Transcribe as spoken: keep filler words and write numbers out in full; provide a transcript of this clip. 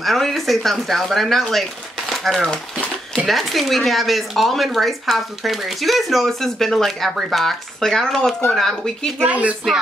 I don't need to say thumbs down, but I'm not like, I don't know. Next thing we have is almond rice pops with cranberries. You guys know this has been in like every box. Like, I don't know what's going on, but we keep getting this snack.